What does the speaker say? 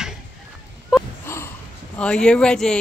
Are you ready?